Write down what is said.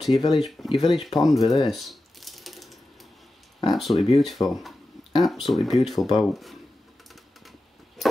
To your village pond with this. Absolutely beautiful. Absolutely beautiful boat.